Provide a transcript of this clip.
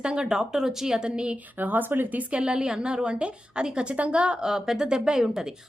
Doctor వచ్చి అతన్ని హాస్పిటల్కి తీసుకెళ్ళాలి అన్నారు అంటే అది ఖచ్చితంగా పెద్ద దెబ్బ అయి ఉంటుంది.